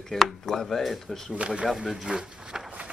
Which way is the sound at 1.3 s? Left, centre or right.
Right.